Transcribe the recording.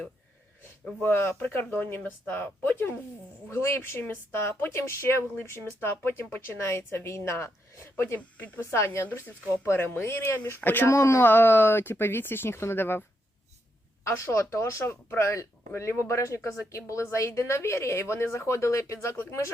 В прикордонні міста, потім в глибші міста, потім ще в глибші міста, потім починається війна, потім підписання Андрусівського перемир'я між А чому поляками. йому, типу, відсіч ніхто не давав? А що, того, що лівобережні козаки були за єдиновір'я, і вони заходили під заклик. Ми ж